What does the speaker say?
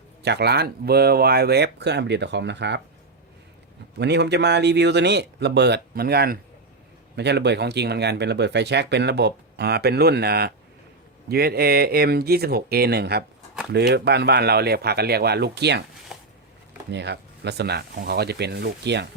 จากร้าน w w w เครื่องอัปเดต com นะครับ วันนี้ผมจะมารีวิวตัวนี้ระเบิดเหมือนกัน ไม่ใช่ระเบิดของจริงเหมือนกัน เป็นระเบิดไฟแช็กเป็นระบบเป็นรุ่นUSA M26A1 ครับ หรือบ้านเราเรียกพากันเรียกว่าลูกเกี้ยง นี่ครับ ลักษณะของเขาก็จะเป็นลูกเกี้ยง